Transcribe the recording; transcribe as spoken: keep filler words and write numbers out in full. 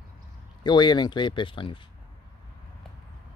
Jó élénk lépést, anyus!